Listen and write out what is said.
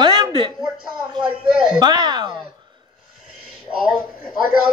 Slammed it. One more time like that. Bow. I got.